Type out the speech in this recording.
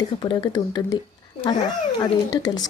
పురోగతి ఉంటుంది. అదేంటో తెలుసు.